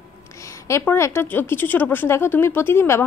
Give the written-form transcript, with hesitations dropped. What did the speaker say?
এরপর একটা কিছু ছোট প্রশ্ন দেখো, তুমি প্রতিদিন ব্যবহার